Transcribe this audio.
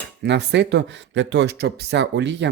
на сито, для того, щоб вся олія.